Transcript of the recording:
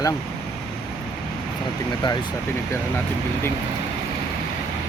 Lang. Nakarating na tayo sa tinitirhan natin building.